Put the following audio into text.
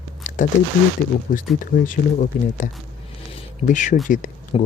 তাদের বিয়েতে উপস্থিত হয়েছিল অভিনেতা বিশ্বজিৎ।